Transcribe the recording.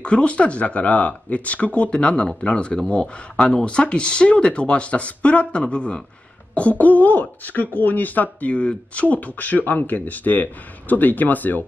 黒下地だから、蓄光って何なのってなるんですけども、さっき白で飛ばしたスプラッタの部分、ここを蓄光にしたっていう超特殊案件でして、ちょっといきますよ。